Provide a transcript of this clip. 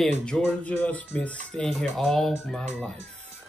In Georgia, I've been staying here all my life.